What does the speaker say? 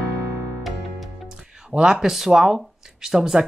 Olá, pessoal, estamos aqui.